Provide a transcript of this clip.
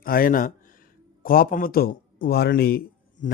ఆయన కోపముతో వారిని.